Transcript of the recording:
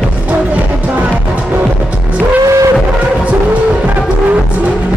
Und nebenbei.